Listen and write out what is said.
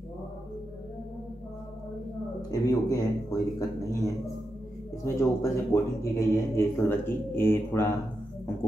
ये भी ओके है, कोई दिक्कत नहीं है। इसमें जो ऊपर से कोटिंग की गई है ये सिल्वर की, ये थोड़ा हमको।